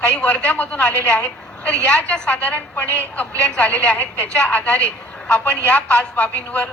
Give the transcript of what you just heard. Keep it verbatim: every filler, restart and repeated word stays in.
काही वर्ध्यामधून आलेले आहेत. तर या ज्या साधारणपणे कंप्लेंट झालेल्या आहेत, त्याच्या आधारे आपण या पाच बाबींवर.